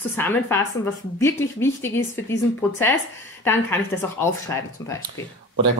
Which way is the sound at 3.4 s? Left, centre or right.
Centre.